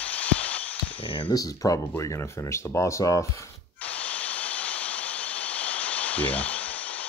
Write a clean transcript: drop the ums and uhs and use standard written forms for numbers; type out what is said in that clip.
And this is probably going to finish the boss off. Yeah.